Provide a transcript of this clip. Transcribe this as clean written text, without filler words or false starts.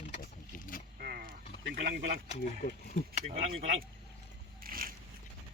เป็นพลัง เป็นพลัง เป็นพลัง เป็นพลัง.